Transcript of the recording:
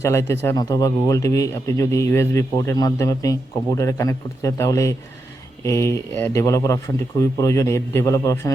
চালাইতে চান অথবা গুগল টিভি আপনি যদি ইউএসবি পোর্টের মাধ্যমে আপনি কম্পিউটারে কানেক্ট করতে চান, তাহলে এই ডেভেলপার অপশনটি খুবই প্রয়োজন। এই ডেভেলপার অপশনের।